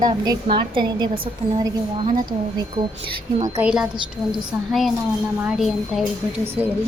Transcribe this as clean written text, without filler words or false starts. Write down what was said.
Update ಮಾಡ್ತಾನೆ ಇದೆ. ಬಸಪ್ಪನವರಿಗೆ ವಾಹನ ತಗೋಬೇಕು, ನಿಮ್ಮ ಕೈಲಾದಷ್ಟು ಒಂದು ಸಹಾಯವನ್ನು ಮಾಡಿ ಅಂತ ಹೇಳ್ಬಿಟ್ಟು. ಸೊ.